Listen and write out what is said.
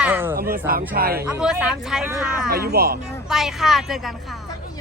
อำเภอสามชัย อำเภอสามชัยค่ะ อายุบอก ไปค่ะ เจอกันค่ะ